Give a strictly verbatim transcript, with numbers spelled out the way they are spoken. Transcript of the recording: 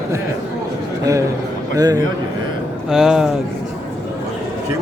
예, 예. 아.